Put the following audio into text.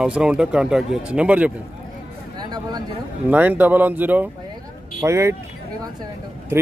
అవసరం ఉంటే కాంటాక్ట్ చేయొచ్చు. నెంబర్ చెప్పు. 9110 9110 58 58 3172.